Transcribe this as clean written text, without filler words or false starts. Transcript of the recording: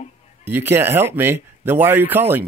You can't help me. Then why are you calling me?